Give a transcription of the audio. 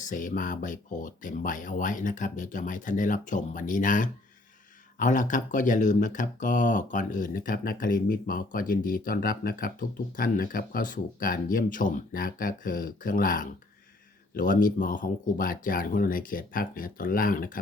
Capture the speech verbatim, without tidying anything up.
เสมาใบโพเต็มใบเอาไว้นะครับ เดี๋ยวจะมาให้ท่านได้รับชมวันนี้นะ เอาละครับก็อย่าลืมนะครับก็ก่อนอื่นนะครับนักครินทร์มิตรหมอก็ยินดีต้อนรับนะครับทุกๆทท่านนะครับเข้าสู่การเยี่ยมชมนะก็คือเครื่องราง หรือว่ามีดหมอของครูบาอาจารย์ของเราในเขตภาคเหนือตอนล่างนะครับ